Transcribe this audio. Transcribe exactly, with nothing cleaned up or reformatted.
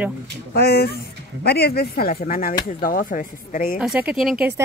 Pues varias veces a la semana, a veces dos, a veces tres. O sea que tienen que estar.